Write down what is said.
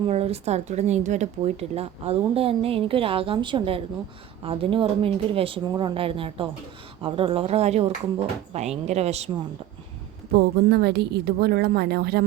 ഉള്ളൊരു സ്ഥലത്തൂടെ ഞാൻ ഇതുവരെ പോയിട്ടില്ല. അതുകൊണ്ട് തന്നെ എനിക്കൊരു ആകാംക്ഷ ഉണ്ടായിരുന്നു. അതിന് പുറമെ എനിക്കൊരു വിഷമം കൂടെ ഉണ്ടായിരുന്നു കേട്ടോ. അവിടെ ഉള്ളവരുടെ കാര്യം ഓർക്കുമ്പോൾ ഭയങ്കര വിഷമമുണ്ട്. പോകുന്ന വഴി ഇതുപോലുള്ള മനോഹരമായ.